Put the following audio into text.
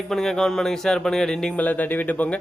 Like பண்ணுங்க, comment பண்ணுங்க, share பண்ணுங்க, டிண்டிங் மேல தட்டி விட்டு போங்க.